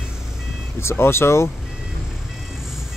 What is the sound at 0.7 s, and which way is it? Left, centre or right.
Speech, left.